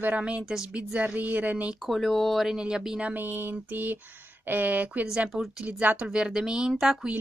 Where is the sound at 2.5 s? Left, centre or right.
Centre.